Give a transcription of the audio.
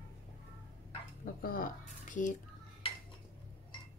แล้วก็พริก